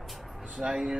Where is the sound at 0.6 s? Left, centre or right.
Centre.